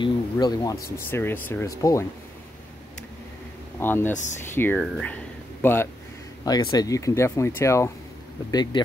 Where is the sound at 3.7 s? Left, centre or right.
Centre.